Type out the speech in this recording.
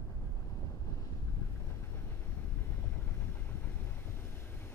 (no speech)